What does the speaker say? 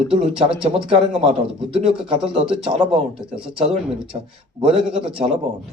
బుద్ధుడు చాలా చమత్కారంగా మాట్లాడుతాడు. బుద్ధుని యొక్క కథలు చదివితే చాలా బాగుంటాయి తెలుసా. చదవండి మీరు, బోధక కథ చాలా బాగుంటాయి.